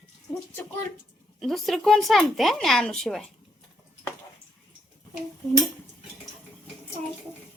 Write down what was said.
चुकून. दुसरं कोण सांगते ना अनुशिवाय?